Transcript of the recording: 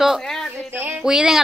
Cuiden a